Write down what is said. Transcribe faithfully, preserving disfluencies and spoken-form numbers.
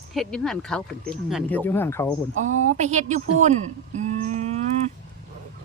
เฮ็ดอยู่เฮือนเขาพุ่นติเฮือน เฮ็ดอยู่เฮือนเขาพุ่น อ๋อ ไปเฮ็ดอยู่พุ่น อืม